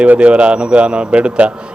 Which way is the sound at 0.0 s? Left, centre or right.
Right.